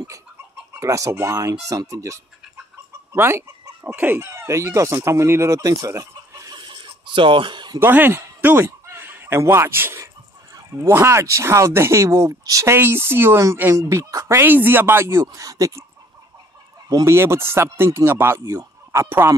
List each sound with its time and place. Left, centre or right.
0.7 s speech: right
3.1 s chicken: right
3.8 s speech: right
4.3 s speech: right
6.5 s chuckle: right
7.8 s speech: right
8.8 s a sound: right
9.4 s speech: right
12.7 s speech: right
17.0 s speech: right